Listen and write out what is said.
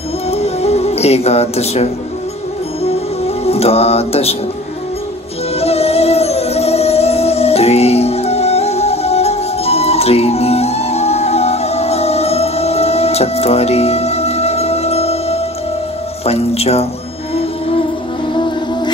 11, 12, 2, 3, 4, 5।